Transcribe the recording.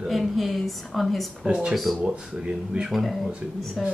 On his paws. Let's check the warts again. Which one was it? So.